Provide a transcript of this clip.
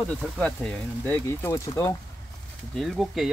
될 것 같아요. 이놈 4개, 이쪽어치도 이제 7개,